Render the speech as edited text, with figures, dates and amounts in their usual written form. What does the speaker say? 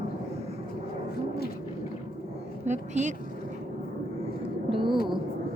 โอ้ และพริก ดู